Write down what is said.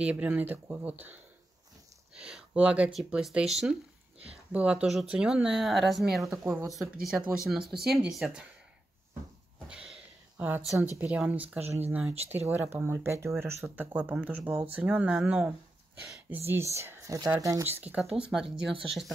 Серебряный такой вот логотип PlayStation. Была тоже уцененная. Размер вот такой вот 158 на 170. А цену теперь я вам не скажу, не знаю, 4 евро, по-моему, 5 евро, что-то такое, по-моему, тоже была уцененная. Но здесь это органический катон, смотрите, 96%